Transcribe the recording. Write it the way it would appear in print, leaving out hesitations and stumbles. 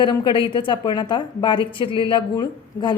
गरम कढईतच आपण आता बारीक चिरलेला गूळ घालू.